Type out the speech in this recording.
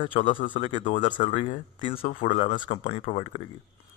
1400 से लेकर 2000 सैलरी है, 300 food allowance company provide करेगी।